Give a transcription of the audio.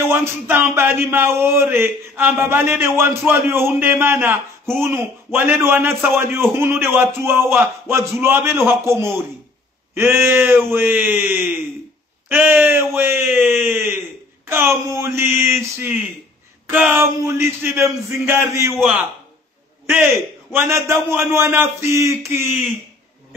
Wantru tambani Maore, amba pvale nde wantru walio hunde mana hunu, wale nde wanatsa walio hunu nde watru wadzulo wapvele hwa Komori. Ewe, ewe, kamulishi, kamulishi be mzingariwa. Hey, wanadamu wanu wanafiki.